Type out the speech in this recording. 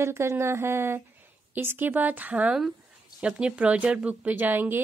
करना है। इसके बाद हम अपने प्रोजेक्ट बुक पे जाएंगे।